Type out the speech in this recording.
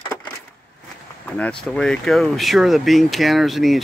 And that's the way it goes. Sure, the bean canners and the